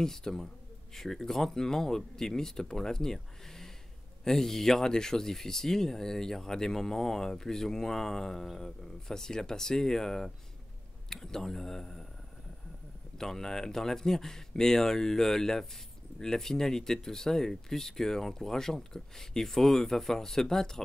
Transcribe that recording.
Moi. Je suis grandement optimiste pour l'avenir. Il y aura des choses difficiles, il y aura des moments plus ou moins faciles à passer dans l'avenir. Mais la finalité de tout ça est plus qu'encourageante, quoi. Il va falloir se battre.